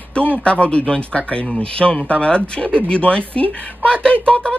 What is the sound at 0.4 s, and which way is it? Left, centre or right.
Speech, left.